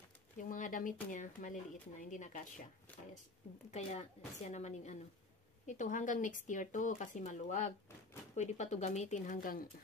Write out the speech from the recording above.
Yung mga damit niya, maliliit na, hindi na kasya. Kaya siya naman yung ano. Ito, hanggang next year to, kasi maluwag. Pwede pa to gamitin hanggang